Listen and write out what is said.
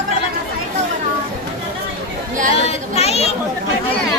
ताई.